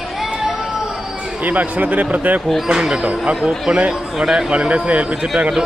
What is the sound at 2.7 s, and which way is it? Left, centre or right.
Speech, centre.